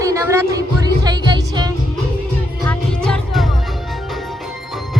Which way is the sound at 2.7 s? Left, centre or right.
Centre.